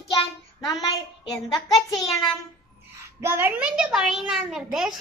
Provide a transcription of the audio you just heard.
നമ്മൾ എന്തൊക്കെ ചെയ്യണം? ഗവൺമെന്റ് പറയുന്ന നിർദ്ദേശ.